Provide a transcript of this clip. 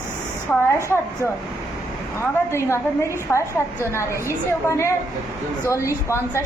6-7 জন, আমার দুই মাসের মেরি 6-7 জন, আর এসে ওখানে 40-50।